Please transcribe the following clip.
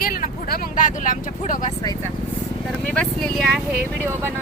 गेलं ना पुढं, मग दादूला आमच्या पुढं बसवायचा. तर मी बसलेली आहे, व्हिडिओ बनव.